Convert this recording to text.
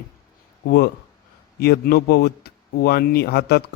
व यज्ञोपवीत व हातात.